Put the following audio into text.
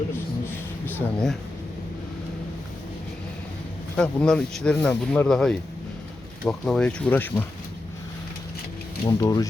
Bir saniye. Ha, bunların içlerinden bunlar daha iyi. Baklavaya hiç uğraşma. Bunu doğru.